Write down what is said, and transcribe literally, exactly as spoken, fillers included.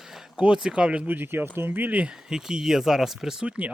Кого цікавлять будь-які автомобілі, які є зараз присутні.